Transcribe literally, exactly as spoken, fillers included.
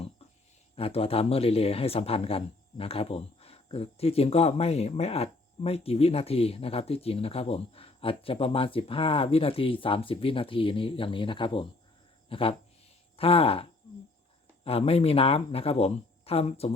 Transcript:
ตัว timer relay ให้สัมพันธ์กันนะครับผม ที่จริงก็ไม่ไม่อาจไม่กี่วินาทีนะครับที่จริงนะครับผมอาจจะประมาณ สิบห้า วินาที สามสิบ วินาทีนี้อย่างนี้นะครับผม นะครับ ถ้า ไม่มีน้ำนะครับผมถ้าสม